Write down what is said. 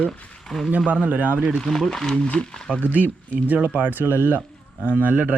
ഞാൻ പറഞ്ഞല്ലോ, രാവിലെ എടുക്കുമ്പോൾ എൻജിൻ പകുതിയും എൻജിനുള്ള പാർട്സുകളെല്ലാം നല്ല ഡ്രൈ.